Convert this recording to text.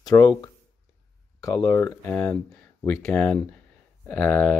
Stroke, color, and we can